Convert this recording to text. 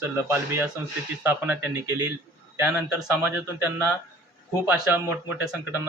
उचललं. पालवी या संस्थेची स्थापना त्यांनी केली. त्यानंतर समाजातून त्यांना खूप अशा मोठमोठ्या संकटांना.